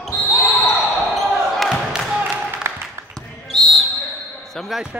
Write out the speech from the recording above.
Some guys try.